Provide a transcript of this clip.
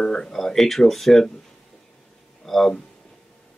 Atrial fib.